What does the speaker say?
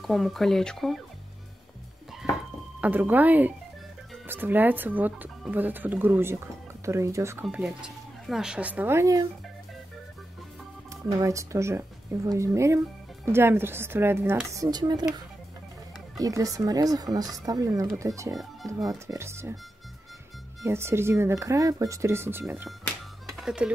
Такому колечку, а другая вставляется вот в этот вот грузик, который идет в комплекте. Наше основание. Давайте тоже его измерим. Диаметр составляет 12 сантиметров. И для саморезов у нас оставлены вот эти два отверстия. И от середины до края по 4 сантиметра. Это